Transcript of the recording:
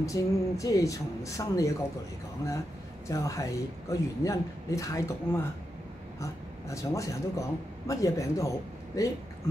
症即係從生理嘅角度嚟講咧，就係個原因你太毒啊嘛嚇。長哥成日都講乜嘢病都好，你。